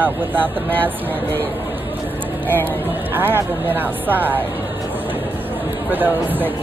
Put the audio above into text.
Without the mask mandate, and I haven't been outside. For those that